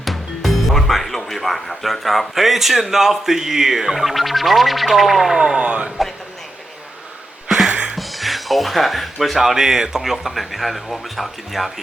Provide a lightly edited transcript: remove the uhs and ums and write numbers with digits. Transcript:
วันใหม่ที่โรงพยาบาลครับเจอกับ Patient of the Year น้องกอน ในตำแหน่งเป็นยังไง เพราะว่าเมื่อเช้านี่ต้องยกตำแหน่งนี้ให้เลยเพราะว่าเมื่อเช้ากินยาผิด